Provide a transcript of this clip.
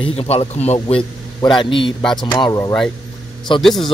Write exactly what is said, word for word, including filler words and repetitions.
He can probably come up with what I need by tomorrow, right? So this is